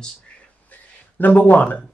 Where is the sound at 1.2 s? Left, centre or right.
Left.